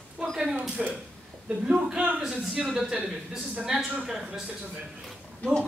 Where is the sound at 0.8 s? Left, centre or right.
Centre.